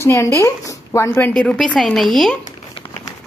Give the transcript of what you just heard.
అండి, 120 రూపీస్ అయినాయి.